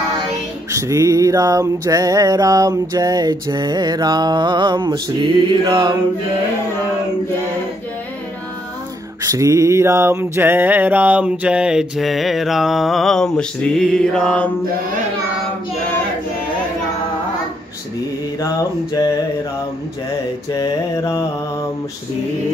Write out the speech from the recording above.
Shri Ram Jai Ram Jai Jai Ram. Shri Ram Jai Ram Jai Jai Ram. Shri Ram Jai Ram Jai Jai Ram. Shri Ram Jai Ram Jai Jai Ram. Shri Ram Jai Ram Jai Jai Ram. Shri.